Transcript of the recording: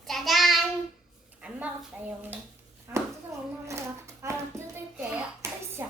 짜잔! 안 먹었어요. 바로 뜯어먹으면 제가 바로 뜯을게요. 으쌰.